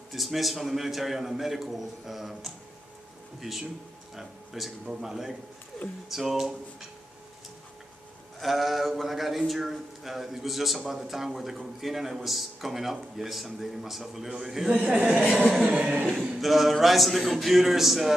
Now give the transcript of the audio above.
Dismissed from the military on a medical issue. I basically broke my leg. So when I got injured, it was just about the time where the internet was coming up. Yes, I'm dating myself a little bit here. The rise of the computers.